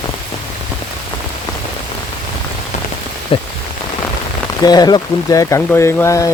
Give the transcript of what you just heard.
แกล็อกกุญแจขังตัวเองไว้